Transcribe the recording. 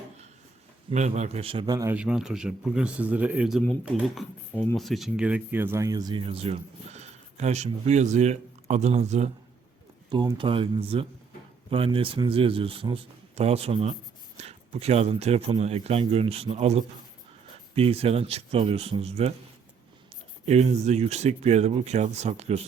Merhaba arkadaşlar, ben Ercüment Hoca. Bugün sizlere evde mutluluk olması için gerekli yazan yazıyı yazıyorum. Kardeşim, bu yazıyı adınızı, doğum tarihinizi ve anne isminizi yazıyorsunuz. Daha sonra bu kağıdın telefonun ekran görüntüsünü alıp bilgisayardan çıktı alıyorsunuz ve evinizde yüksek bir yerde bu kağıdı saklıyorsunuz.